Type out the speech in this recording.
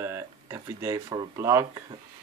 Every day for a blog.